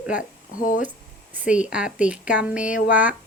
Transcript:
atikkammeva